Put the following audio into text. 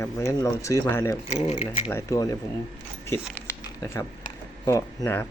ไม่งั้นเราซื้อมาเนี่ยโอ้นะหลายตัวเนี่ยผมผิด นะครับ ก็หนา